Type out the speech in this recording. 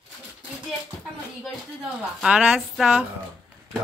이제 한번 이걸 뜯어봐. 알았어.